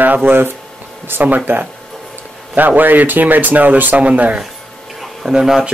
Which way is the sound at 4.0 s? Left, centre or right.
Right.